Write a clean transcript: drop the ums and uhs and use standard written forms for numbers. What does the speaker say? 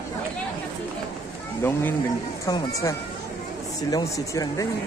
Bilongen dingtangmancha Shillong city-rangde.